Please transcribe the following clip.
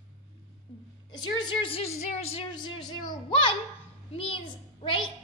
0, 0, 0, 0, 0, 0, 0, 1 means, right?